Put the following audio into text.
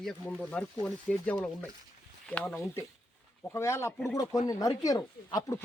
ముందు నరుకు అని సేద్యంలో ఉన్నాయి ఏమన్నా ఉంటే. ఒకవేళ అప్పుడు కూడా కొన్ని నరికారు అప్పుడు.